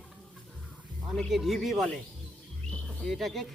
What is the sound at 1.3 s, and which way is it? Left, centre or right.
Speech, centre.